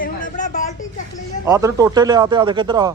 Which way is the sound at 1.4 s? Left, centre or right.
Centre.